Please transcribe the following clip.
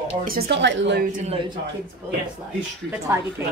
It's just got like loads and loads of kids' books, like the Tiger King.